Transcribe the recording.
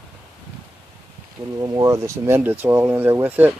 Get a little more of this amended soil in there with it.